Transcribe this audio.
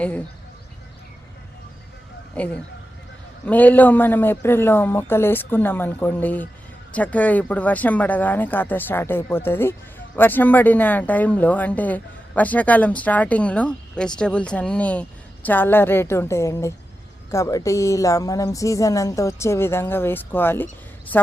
ఇది మేలో మనం ఏప్రిల్లో మొక్కలు వేసుకున్నాం అనుకోండి, చక్కగా ఇప్పుడు వర్షం పడగానే ఖాతా స్టార్ట్ అయిపోతుంది. వర్షం పడిన టైంలో అంటే వర్షాకాలం స్టార్టింగ్లో వెజిటేబుల్స్ అన్నీ చాలా రేటు ఉంటాయండి. కాబట్టి ఇలా మనం సీజన్ అంతా వచ్చే విధంగా వేసుకోవాలి.